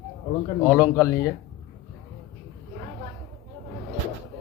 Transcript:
অলংকার? অলংকার নিয়ে।